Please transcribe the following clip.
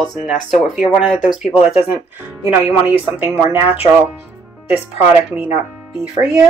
In this. So if you're one of those people that doesn't, you know, you want to use something more natural, this product may not be for you.